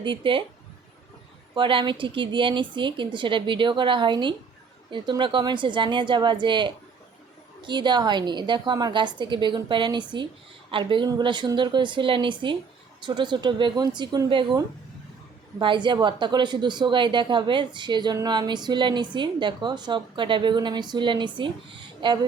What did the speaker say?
দিতে। পরে আমি ঠিকই দিয়ে নিছি, কিন্তু সেটা ভিডিও করা হয়নি। কিন্তু তোমরা কমেন্টসে জানিয়ে যাবা যে কি দেওয়া হয়নি। দেখো আমার গাছ থেকে বেগুন পাড়া নিছি, আর বেগুনগুলো সুন্দর করে ছিলে নিছি। ছোট ছোট বেগুন, চিকুন বেগুন, ভাইজা ভর্তা করে শুধু সোগাই দেখাবে, সেজন্য আমি ছুলে নিছি। দেখো সব কটা বেগুন আমি ছুলে নিছি।